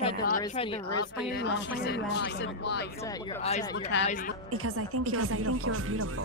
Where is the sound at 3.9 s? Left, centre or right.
Left.